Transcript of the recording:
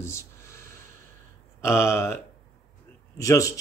Just